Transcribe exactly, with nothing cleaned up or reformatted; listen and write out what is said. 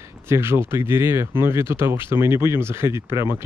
тех желтых деревьев. Но ввиду того, что мы не будем заходить прямо к